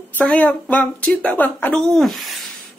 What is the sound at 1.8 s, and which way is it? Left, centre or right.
Speech, centre.